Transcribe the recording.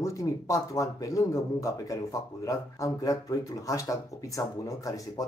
În ultimii 4 ani, pe lângă munca pe care o fac cu drag, am creat proiectul #OPizzaBună, care se poate